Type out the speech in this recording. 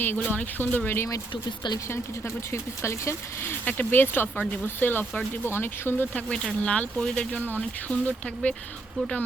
এগুলো অনেক সুন্দর readymade two piece collection, কিছু থাকবে three piece collection. একটা বেস্ট অফার দিব, সেল অফার দিব, অনেক সুন্দর থাকবে। এটা লাল পরিদের জন্য অনেক সুন্দর থাকবে পুরোটা।